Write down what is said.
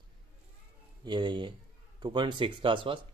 ये देखिए 2.6 के आसपास।